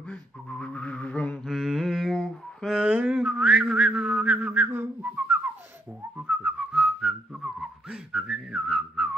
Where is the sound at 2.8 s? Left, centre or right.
Right.